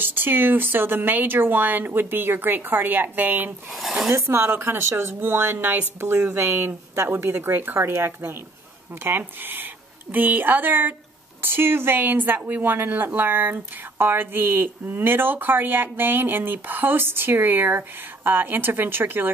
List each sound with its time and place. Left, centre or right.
0.0 s speech: right
4.1 s a woman's voice: right